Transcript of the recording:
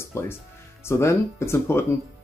Place. So then it's important.